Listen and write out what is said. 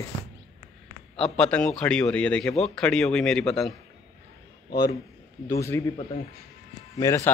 अब पतंग वो खड़ी हो रही है, देखिए वो खड़ी हो गई मेरी पतंग, और दूसरी भी पतंग मेरे साथ।